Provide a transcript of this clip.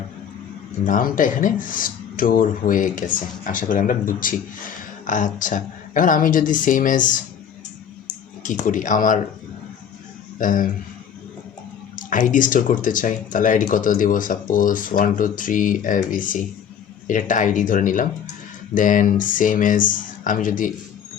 নামটা এখানে স্টোর হয়ে গেছে। আশা করি আমরা বুঝছি। আচ্ছা, এখন আমি যদি সেম এজ কি করি, আমার আইডি স্টোর করতে চাই, তাহলে আইডি কত দিব? সাপোজ 123 ABC, এটা একটা আইডি ধরে নিলাম। দেন সেম এজ আমি যদি